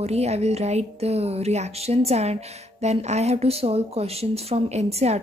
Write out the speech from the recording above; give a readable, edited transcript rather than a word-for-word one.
I will write the reactions and then I have to solve questions from NCERT.